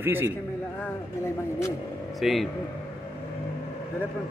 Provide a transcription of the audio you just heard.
Difícil. Es que me la imaginé. Sí. Yo le pregunté.